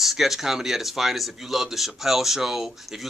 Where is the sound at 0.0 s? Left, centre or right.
Centre.